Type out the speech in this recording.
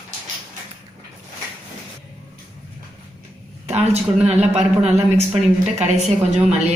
தாளித்து கொண்டு நல்லா பருப்பு நல்லா மிக்ஸ் பண்ணி விட்டுட்டு கடைசியாக கொஞ்சமாக மல்லி.